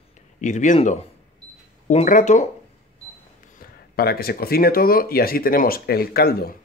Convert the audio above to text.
Hirviendo un rato para que se cocine todo y así tenemos el caldo.